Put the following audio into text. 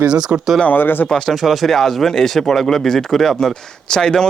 Business করতে হলে আমাদের কাছে ফার্স্ট টাইম সরাসরি আসবেন, এসে প্রোডাক্টগুলো ভিজিট করে আপনার চাহিদা।